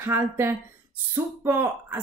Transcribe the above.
Gehalten, super.